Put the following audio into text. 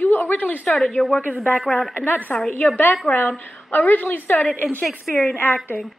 You originally started your work as a background, not sorry, your background originally started in Shakespearean acting.